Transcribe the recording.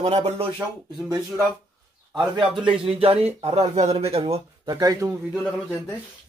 Manaa Balloo Shaw isin beeksisuudhaaf Alfii Abdullee isin jaanii har'a Alfii Hasan meeqa biwa takkaa jechuun viidiyoo lafa seente.